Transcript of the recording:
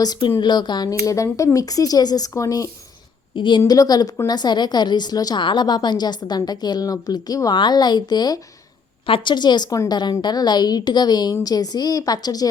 పిండిలో కానీ లేదంటే మిక్సీ చేసేసుకొని ఇది ఎందులో కలుపుకున్నా సరే కర్రీస్లో చాలా బాగా పనిచేస్తుంది అంట కీళ్ళ నొప్పులకి. వాళ్ళైతే పచ్చడి చేసుకుంటారంట, లైట్గా వేయించేసి పచ్చడి.